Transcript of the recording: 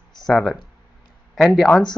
7. And the answer